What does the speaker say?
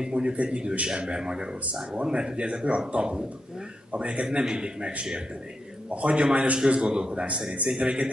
Mondjuk egy idős ember Magyarországon, mert ugye ezek olyan tabuk, amelyeket nem illik megsérteni. A hagyományos közgondolkodás szerint szerintem egyébként.